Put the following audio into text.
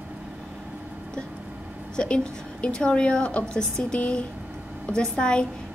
The interior of the site.